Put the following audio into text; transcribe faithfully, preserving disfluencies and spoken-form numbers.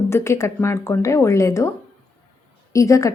ಉದ್ದಕ್ಕೆ ಕಟ್ ಮಾಡಿಕೊಂಡ್ರೆ ಒಳ್ಳೆಯದು. ಈಗ ಕಟ್.